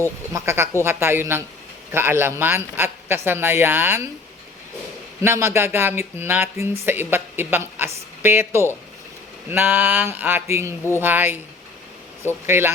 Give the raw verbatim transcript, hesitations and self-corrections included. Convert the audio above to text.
Makakakuha tayo ng kaalaman at kasanayan na magagamit natin sa iba't ibang aspeto ng ating buhay. So, kailangan.